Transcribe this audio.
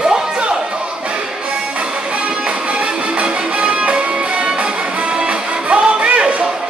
王者，统一。